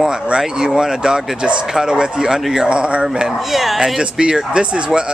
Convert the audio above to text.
Want, right? You want a dog to just cuddle with you under your arm and just be your. This is what.